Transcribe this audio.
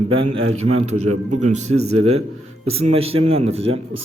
Ben Ercüment Hoca. Bugün sizlere ısınma işlemini anlatacağım.